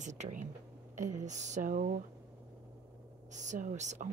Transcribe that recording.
A dream. It is so, so, so, oh.